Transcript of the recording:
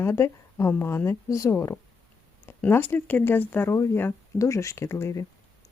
Омани зору. Наслідки для здоров'я дуже шкідливі.